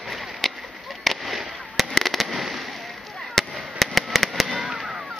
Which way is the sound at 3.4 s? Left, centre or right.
Centre.